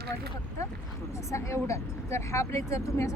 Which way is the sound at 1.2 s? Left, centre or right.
Left.